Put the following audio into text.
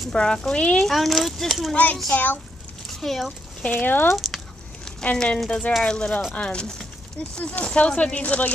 Broccoli. I don't know what this one is. Kale. Kale. Kale. And then those are our little, This is a tell us what these little